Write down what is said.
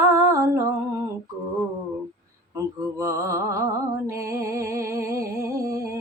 ভুবনে।